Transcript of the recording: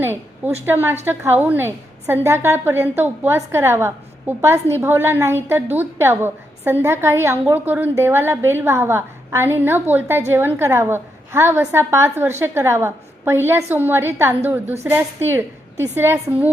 नये. उष्टमाष्ट खाऊ नये. संध्याकाळपर्यंत उपवास करावा. उपास निभवला नाही तर दूध प्यावं. संध्याकाळी आंघोळ करून देवाला बेल व्हावा आणि न बोलता जेवण करावं. हा वसा 5 वर्षे करावा. पहिल्या सोमवारी तांदूळ, दुसऱ्यास तीळ, तिसऱ्यास मूग.